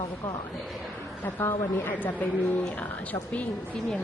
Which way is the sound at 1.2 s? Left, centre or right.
Left.